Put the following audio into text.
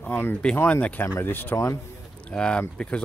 I'm behind the camera this time because